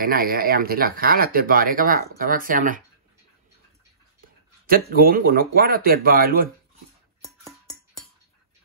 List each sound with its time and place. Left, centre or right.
0.0 s speech: right
4.6 s speech: right